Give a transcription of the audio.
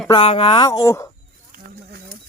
Pla ngao.